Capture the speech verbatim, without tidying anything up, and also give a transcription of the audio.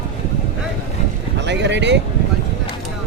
అలాగే రెడీ.